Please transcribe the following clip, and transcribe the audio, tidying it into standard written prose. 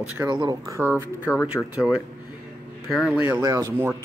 It's got a little curvature to it. Apparently it allows more